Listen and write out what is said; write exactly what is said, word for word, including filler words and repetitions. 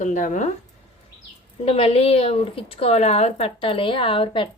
ఉందాము. అంటే మళ్ళీ ఉడికించుకోవాలి, ఆవిరి పెట్టాలి. ఆవిరి పెట్ట.